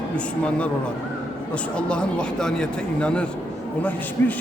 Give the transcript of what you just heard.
Müslümanlar olarak Allah'ın vahdaniyete inanır, ona hiçbir